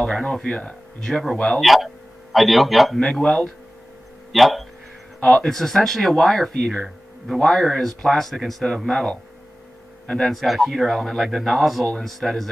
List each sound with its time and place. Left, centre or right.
0.0 s a man's voice: centre
10.4 s speech: centre